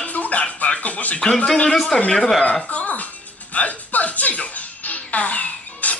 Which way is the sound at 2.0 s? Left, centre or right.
Left.